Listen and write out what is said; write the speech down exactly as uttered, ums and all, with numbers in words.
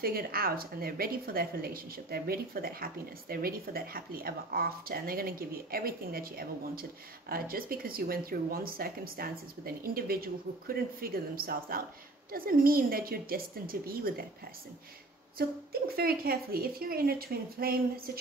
Figured out, and they're ready for that relationship, they're ready for that happiness, they're ready for that happily ever after, and they're gonna give you everything that you ever wanted. Uh, just because you went through one circumstances with an individual who couldn't figure themselves out doesn't mean that you're destined to be with that person. So think very carefully. If you're in a twin flame situation,